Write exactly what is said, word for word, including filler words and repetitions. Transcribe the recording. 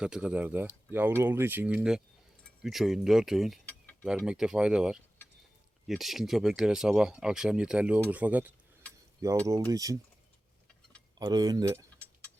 Katı kadar da. Yavru olduğu için günde üç öğün, dört öğün vermekte fayda var. Yetişkin köpeklere sabah akşam yeterli olur fakat yavru olduğu için ara öğün de.